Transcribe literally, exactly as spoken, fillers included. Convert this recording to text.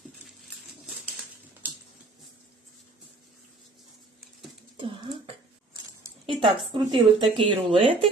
Так. І так, скрутили в такий рулетик.